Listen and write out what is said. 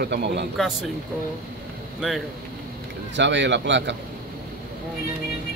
Estamos hablando. Un K5 negro. ¿Sabe la placa? No.